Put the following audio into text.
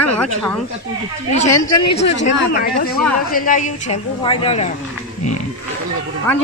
我床，以前这一次全部买过新的，现在又全部坏掉了。完全。